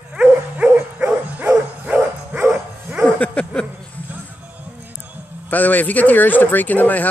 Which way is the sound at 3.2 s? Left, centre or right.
Centre.